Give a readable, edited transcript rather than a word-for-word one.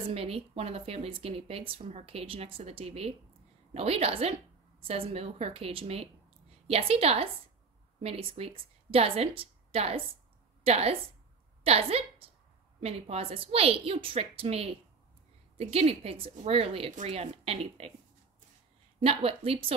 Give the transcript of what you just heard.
Minnie, one of the family's guinea pigs, from her cage next to the TV. No, he doesn't, says Moo, her cage mate. Yes, he does, Minnie squeaks. Doesn't, does, does, doesn't? Minnie pauses. Wait, you tricked me. The guinea pigs rarely agree on anything. Nutwit leaps